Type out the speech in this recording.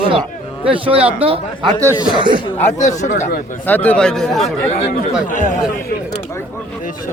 2300 আপনার 2800, 2800 টাকা। ভাই, ভাই।